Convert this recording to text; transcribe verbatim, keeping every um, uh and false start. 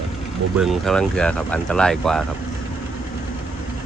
บ่เบิ่งข้างล่างเถื่อครับ อันตรายกว่าครับ